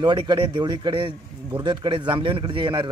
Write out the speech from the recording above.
भिलवाडीकडे, देवळीकडे, बोरदेतकडे, जांभलेवणीकडे जे येणारे.